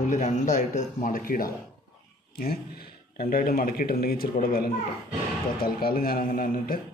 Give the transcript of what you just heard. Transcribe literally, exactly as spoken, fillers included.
രണ്ടായിട്ട് മടക്കിയിടാം. ഏ രണ്ടായിട്ട് മടക്കിയിട്ടുണ്ടെങ്കിൽ ഇച്ചിരി കൂടെ ബലം കിട്ടും. അപ്പോൾ തൽക്കാലം ഞാൻ അങ്ങനെ എന്നിട്ട്.